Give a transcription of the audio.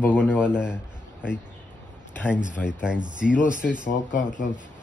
भगोने वाला है भाई। Thanks भाई, thanks. 0 से 100 का मतलब।